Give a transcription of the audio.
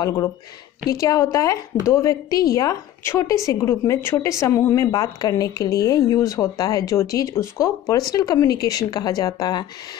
Group. ये क्या होता है? दो व्यक्ति या छोटे से ग्रुप में, छोटे समूह में बात करने के लिए यूज़ होता है जो चीज़, उसको पर्सनल कम्युनिकेशन कहा जाता है।